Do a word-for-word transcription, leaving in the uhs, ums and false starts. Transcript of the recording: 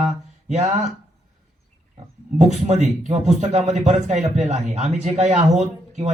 या बुक्समध्ये किंवा पुस्तकामध्ये बरंच काही लपलेलं आहे. आम्ही जे काही आहोत किंवा.